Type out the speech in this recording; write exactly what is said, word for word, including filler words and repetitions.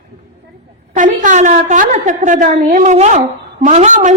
ಕಲಿಕಾಲ ಕಾಲಚಕ್ರದ ನಿಯಮವೋ ಮಹಾಮಹಿ.